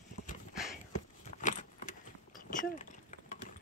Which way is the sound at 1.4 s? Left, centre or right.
Centre.